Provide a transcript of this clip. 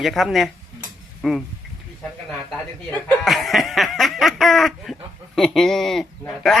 จะคำเนี่ย ที่ฉันก็หน้าตาจังซี่ล่ะค่ะ หน้าตา